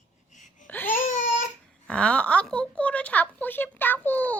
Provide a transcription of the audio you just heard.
꼬꼬를 잡고 싶다고.